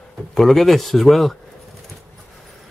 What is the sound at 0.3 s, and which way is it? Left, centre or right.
Speech, centre.